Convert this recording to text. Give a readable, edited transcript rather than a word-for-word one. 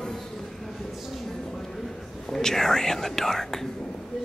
Jerry in the dark.